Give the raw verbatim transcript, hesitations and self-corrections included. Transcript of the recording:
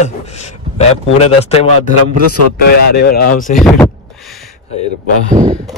मैं पूरे रास्ते में धर्मपुर से सोते हुए आ रहे हो आराम से। अरे रब्बा।